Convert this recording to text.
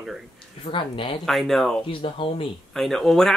You forgot Ned? I know. He's the homie. I know. Well, what happened?